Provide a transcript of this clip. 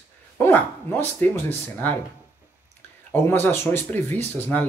Vamos lá, nós temos nesse cenário algumas ações previstas na